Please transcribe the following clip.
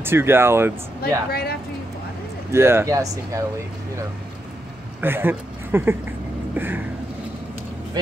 2 gallons. Like right after you bought it? Yeah. The gas tank had a leak, you know. Whatever.